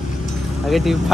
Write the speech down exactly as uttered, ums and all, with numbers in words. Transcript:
ଆଗେ ଟିକେ।